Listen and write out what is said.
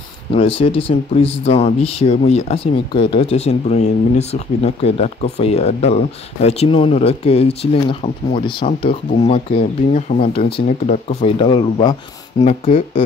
Seeti seen président bi muy Assimi Goïta, te seen premier ministre bi nag daat ko fay dal. Ci noonu rek, ci li nga xam moo di centre bu mag bi nga xamante ne si nag daat ko fay dalal bu baax nag.